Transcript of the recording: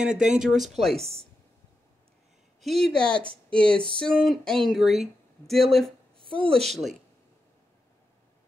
In a dangerous place. He that is soon angry dealeth foolishly.